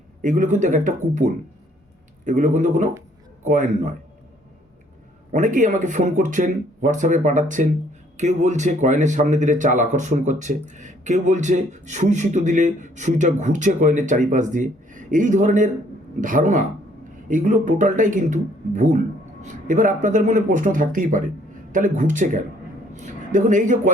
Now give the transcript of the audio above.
এগুলো কিন্তু এক একটা কুপন, এগুলো কিন্তু কোনো কয়েন নয়। অনেকেই আমাকে ফোন করছেন, হোয়াটসঅ্যাপে পাঠাচ্ছেন, কেউ বলছে কয়েনের সামনে দিলে চাল আকর্ষণ করছে, কেউ বলছে সুই সুতো দিলে সুইটা ঘুরছে কয়েনের চারিপাশ দিয়ে। এই ধরনের ধারণা, এগুলো টোটালটাই কিন্তু ভুল। এবার আপনাদের মনে প্রশ্ন থাকতেই পারে, তাহলে ঘুরছে কেন? দেখুন, এই যে।